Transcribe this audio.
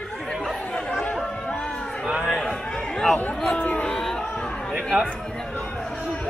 Smile. Out. Leg up.